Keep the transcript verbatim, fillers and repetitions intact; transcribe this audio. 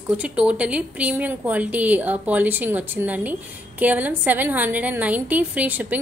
Totally premium quality polishing వచ్చిందండి. కేవలం seven hundred and ninety free shipping.